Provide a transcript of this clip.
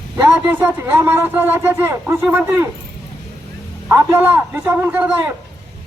या देशाचे, या महाराष्ट्र राज्याचे कृषी मंत्री आपल्याला दिशाभूल करत आहेत.